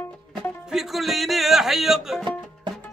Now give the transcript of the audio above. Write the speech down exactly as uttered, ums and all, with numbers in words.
في كل ناحية.